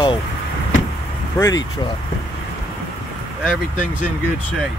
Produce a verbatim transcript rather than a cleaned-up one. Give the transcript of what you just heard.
Pretty truck. Everything's in good shape.